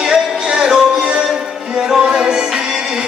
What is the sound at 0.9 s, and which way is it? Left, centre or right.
Music, right.